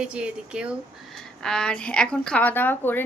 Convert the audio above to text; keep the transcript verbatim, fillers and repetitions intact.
যে এদিকেও। আর এখন খাওয়া দাওয়া করে।